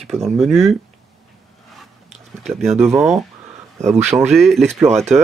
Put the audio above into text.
Petit peu dans le menu. On va se mettre là bien devant. Ça va vous changer. L'explorateur.